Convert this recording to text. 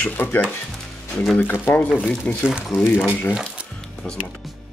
Опять невелика пауза, вимкнеться, коли я вже розмотав.